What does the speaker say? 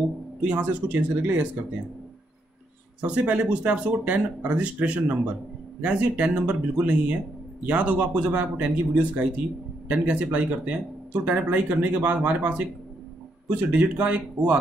तो यहाँ से इसको चेंज करने के लिए येस करते हैं। सबसे पहले पूछता है आपसे वो 10 registration number. Guys ये 10 नंबर बिल्कुल नहीं है। याद होगा आपको जब मैं आपको 10 की वीडियो सिखाई थी, 10 कैसे अप्लाई करते हैं, तो 10 अप्लाई करने के बाद हमारे पास एक कुछ डिजिट का एक वो आता।